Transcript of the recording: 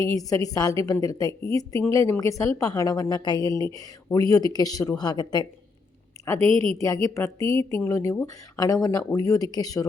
ಈ ಸರಿ ಸ್ಯಾಲ್ರಿ ಬಂದಿರುತ್ತೆ, ಈ ತಿಂಗಳೇ ನಿಮಗೆ ಸ್ವಲ್ಪ ಹಣವನ್ನು ಕೈಯಲ್ಲಿ ಉಳಿಯೋದಕ್ಕೆ ಶುರು ಆಗುತ್ತೆ. ಅದೇ ರೀತಿಯಾಗಿ ಪ್ರತಿ ತಿಂಗಳು ನೀವು ಹಣವನ್ನು ಉಳಿಯೋದಕ್ಕೆ ಶುರು.